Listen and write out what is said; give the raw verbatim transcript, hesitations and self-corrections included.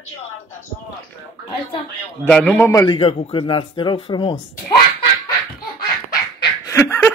Asta. Dar nu mă măligă cu cârnați, te rog frumos.